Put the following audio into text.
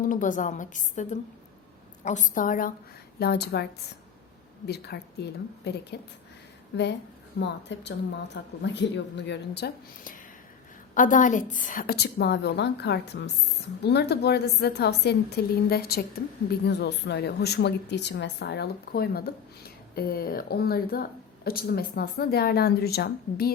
Bunu baz almak istedim. Ostara, lacivert bir kart diyelim, bereket ve Maat. Hep canım Maat aklıma geliyor bunu görünce. Adalet, açık mavi olan kartımız. Bunları da bu arada size tavsiye niteliğinde çektim. Bilginiz olsun, öyle hoşuma gittiği için vesaire alıp koymadım. Onları da açılım esnasında değerlendireceğim. Bir